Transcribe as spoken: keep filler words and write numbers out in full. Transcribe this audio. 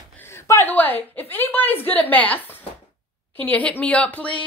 By the way, if anybody's good at math, can you hit me up, please?